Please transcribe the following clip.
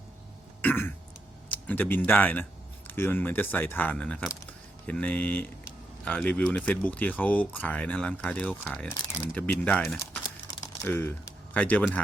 มันจะบินได้นะ คือมันเหมือนจะใส่ถ่านนะครับ เห็นใน รีวิวใน Facebook ที่เขาขายนะร้านค้าที่เขาขายนะมันจะบินได้นะ เออใครเจอปัญหา